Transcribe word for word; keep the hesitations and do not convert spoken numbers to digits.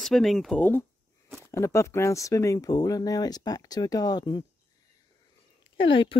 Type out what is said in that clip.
Swimming pool, an above ground swimming pool, and now it's back to a garden. Hello,